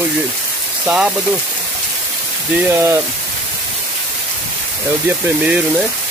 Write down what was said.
Hoje, sábado, é o dia primeiro, né?